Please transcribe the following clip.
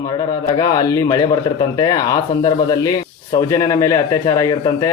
Murder ಆದಾಗ ಅಲ್ಲಿ ಮಳೆ ಬರ್ತಿರ್ತಂತೆ. ಆ ಸಂದರ್ಭದಲ್ಲಿ ಸೌಜನ್ಯನ ಮೇಲೆ ಅತ್ಯಾಚಾರ ಆಗಿರ್ತಂತೆ.